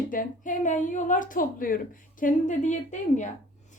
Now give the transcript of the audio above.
Hemen yiyorlar, topluyorum. Kendim de diyetteyim ya.